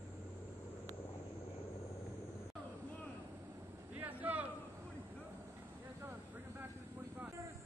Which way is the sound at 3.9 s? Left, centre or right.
Right.